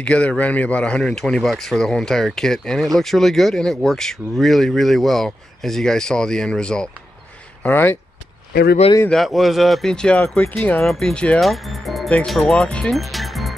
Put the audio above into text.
Together it ran me about 120 bucks for the whole entire kit, and it looks really good and it works really, really well, as you guys saw the end result. All right, everybody, that was Pinchy Al Quickie. I'm Pinchy Al. Thanks for watching.